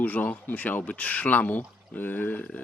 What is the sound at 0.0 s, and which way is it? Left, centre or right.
Speech, left.